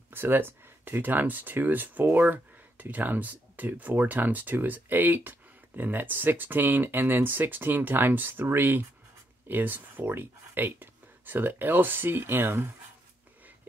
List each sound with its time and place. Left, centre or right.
0.1 s speech: right